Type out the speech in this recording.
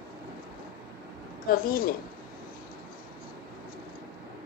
कवि ने।